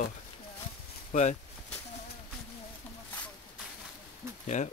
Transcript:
What? Yeah.